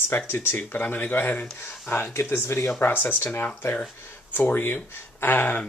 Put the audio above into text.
Expected to, but I'm going to go ahead and get this video processed and out there for you.